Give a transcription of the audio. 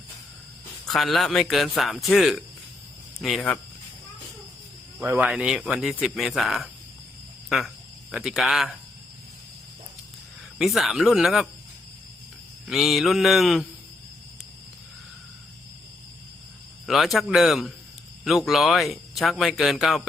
คันละไม่เกิน 3 ชื่อ นี่นะครับ ไวๆนี้วันที่ 10 เมษา อ่ะ กติกา มี 3 รุ่นนะครับ มีรุ่นหนึ่งร้อยชักเดิม ลูกร้อยชักไม่เกิน 9